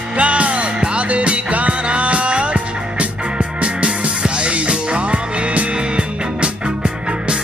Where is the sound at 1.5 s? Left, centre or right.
Right.